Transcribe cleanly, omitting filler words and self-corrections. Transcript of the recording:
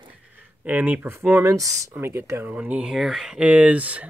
And the performance, let me get down on one knee here, is